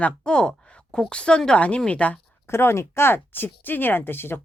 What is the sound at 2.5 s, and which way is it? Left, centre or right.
Speech, left.